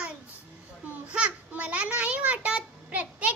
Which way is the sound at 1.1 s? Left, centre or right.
Right.